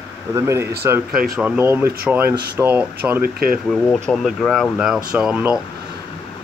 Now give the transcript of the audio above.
At the minute it's okay, so I normally try and start trying to be careful with water on the ground now, so I'm not